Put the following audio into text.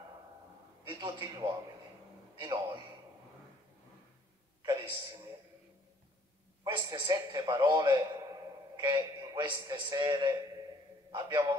Di tutti gli uomini, di noi. Carissimi, queste sette parole che in queste sere abbiamo